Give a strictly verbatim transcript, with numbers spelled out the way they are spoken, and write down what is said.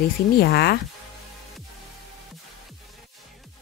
Sini ya.